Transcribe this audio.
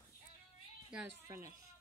You guys finish.